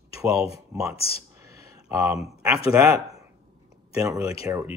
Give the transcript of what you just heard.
12 months. After that, they don't really care what you